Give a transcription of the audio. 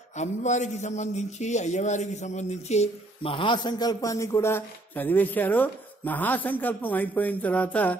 అమ్మవారికి సంబంధించి అయ్యవారికి సంబంధించి మహాసంకల్పాన్ని కూడా చదివేశారో, మహాసంకల్పం అయిపోయిన తర్వాత.